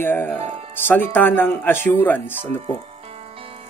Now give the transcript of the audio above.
Salita ng assurance, ano po.